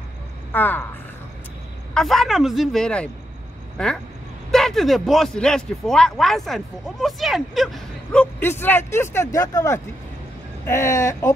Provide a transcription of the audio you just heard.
Ah. Afana muzimvera imwe. Eh? Let the boss rest for once and for all. Musiyeni. Look, it's like instead yakamba ati.